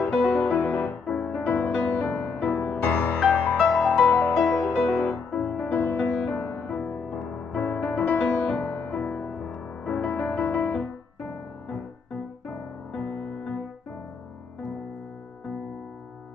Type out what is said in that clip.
(no speech)